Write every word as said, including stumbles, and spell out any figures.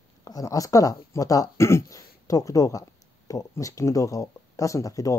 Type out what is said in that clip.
あの、明日からまたトーク動画とムシキング動画を出すんだけど、